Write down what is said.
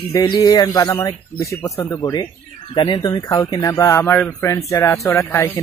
Daily আমি বাদাম অনেক বেশি পছন্দ করি। জানি না তুমি খাও কিনা বা আমার ফ্রেন্ডস যারা আছে ওরা খায় কিনা।